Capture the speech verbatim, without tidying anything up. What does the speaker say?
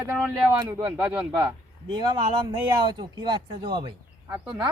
જણો લેવાનું દોનભા જોનભા. દેવા માલવામાં નહીં આવે, ચોખ્ખી વાત છે. જો ભાઈ. આ તો ના.